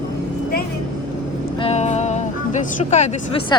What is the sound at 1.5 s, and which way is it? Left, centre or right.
Speech, centre.